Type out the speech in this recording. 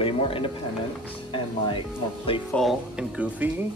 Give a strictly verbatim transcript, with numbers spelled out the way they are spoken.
Way more independent and like more playful and goofy.